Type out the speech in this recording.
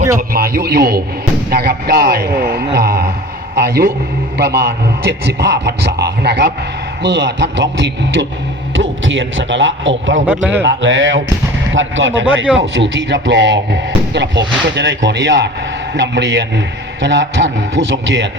ชนมายุอยู่นะครับได้ อายุประมาณ 75 พรรษานะครับ เมื่อท่านท้องถิ่นจุดธูปเทียนสักการะองค์พระพุทธเถระแล้ว ท่านก็จะได้เข้าสู่ที่รับรอง กระผมก็จะได้ขออนุญาตนำเรียนคณะท่านผู้ทรงเกียรติ